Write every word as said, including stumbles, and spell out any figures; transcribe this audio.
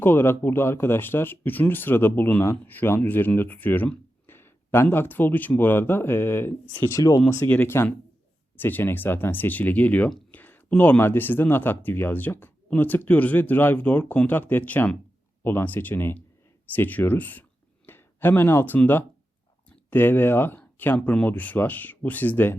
Olarak burada arkadaşlar, üçüncü sırada bulunan, şu an üzerinde tutuyorum. Ben de aktif olduğu için bu arada e, seçili olması gereken seçenek zaten seçili geliyor. Bu normalde sizde not active yazacak. Buna tıklıyoruz ve Drive Door Contact Dead Cam olan seçeneği seçiyoruz. Hemen altında D W A Camper Modus var. Bu sizde.